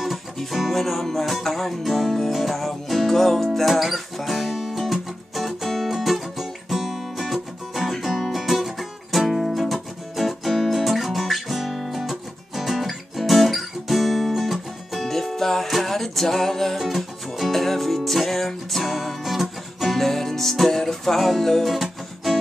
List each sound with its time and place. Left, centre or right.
0.5 s music: centre
9.5 s music: centre